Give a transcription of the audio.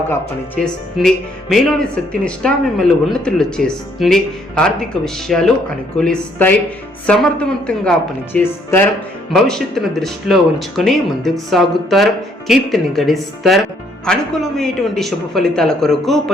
పనిచేస్తుంది. మీలోని సత్యనిష్ట మిమ్మల్ని ఉన్నతులు చేస్తుంది. ఆర్థిక విషయాలు అనుకూలిస్తాయి. సమర్థవంతంగా పనిచేస్తారు. భవిష్యత్తును దృష్టిలో ఉంచుకుని ముందుకు సాగుతారు. కీర్తిని గడిస్తారు. అనుకూలమైనటువంటి శుభ ఫలితాల కొరకు.